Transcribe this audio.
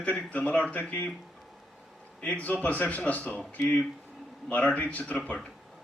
व्यतिरिक्त मला वाटतं की एक जो परसेप्शन असतो की मराठी चित्रपट.